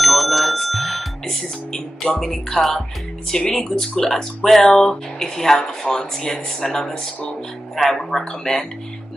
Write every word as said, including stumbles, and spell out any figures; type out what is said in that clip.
dollars. This is in Dominica. It's a really good school as well if you have the funds. Yeah, this is another school that I would recommend.